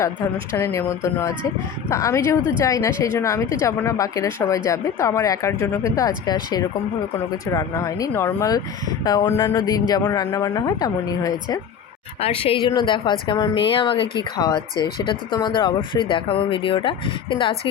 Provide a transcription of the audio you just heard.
শ্রাদ্ধানুষ্ঠানে নেমন্তন্ন আছে। তো আমি যেহেতু যাই না, সেই জন্য আমি তো যাবো না, বাকিরা সবাই যাবে। তো আমার একার জন্য কিন্তু আজকে আর সেরকমভাবে কোনো কিছু রান্না হয়নি। নর্মাল অন্যান্য দিন যেমন রান্না বান্না হয় তেমনই হয়েছে। আর সেই জন্য দেখো আজকে আমার মেয়ে আমাকে কি খাওয়াচ্ছে, সেটা তো তোমাদের অবশ্যই দেখাবো ভিডিওটা। কিন্তু আজকে।